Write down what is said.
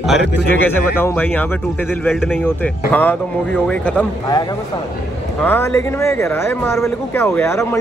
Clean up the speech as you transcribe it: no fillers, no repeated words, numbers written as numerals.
अरे तुझे कैसे बताऊं भाई, यहाँ पे टूटे दिल वेल्ड नहीं होते। हाँ तो मूवी हो गई खत्म। आया क्या गुस्सा? हाँ लेकिन मैं कह रहा है मार्वल को क्या हो गया यार, अब।